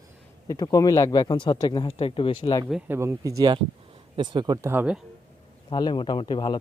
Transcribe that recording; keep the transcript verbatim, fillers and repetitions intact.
একটু কমই লাগবে এখন, ছত্রাকনাশকটা একটু বেশি লাগবে এবং পিজিআর স্প্রে করতে হবে, তাহলে মোটামুটি ভালো।